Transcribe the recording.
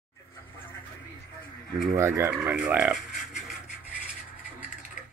Look what I got in my lap.